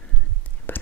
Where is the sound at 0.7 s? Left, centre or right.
Left.